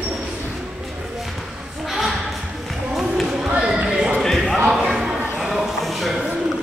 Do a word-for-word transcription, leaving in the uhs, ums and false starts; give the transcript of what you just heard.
Okay, ano, ano, ano.